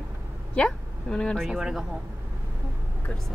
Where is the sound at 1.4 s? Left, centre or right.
Centre.